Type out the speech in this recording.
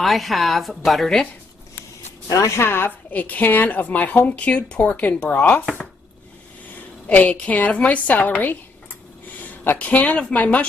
I have buttered it, and I have a can of my home-cured pork and broth, a can of my celery, a can of my